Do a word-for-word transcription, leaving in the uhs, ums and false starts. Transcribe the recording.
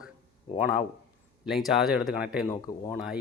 ഓണാവും. ഇല്ലെങ്കിൽ ചാർജർ എടുത്ത് കണക്ട് ചെയ്ത് നോക്ക്, ഓണായി.